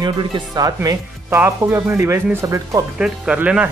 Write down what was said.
New update के साथ में, तो आपको भी अपने डिवाइस में इस अपडेट को अपडेट कर लेना है।